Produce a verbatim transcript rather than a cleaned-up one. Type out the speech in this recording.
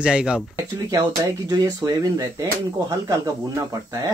जाएगा। अब एक्चुअली क्या होता है कि जो ये सोयाबीन रहते हैं इनको हल्का हल्का भूनना पड़ता है।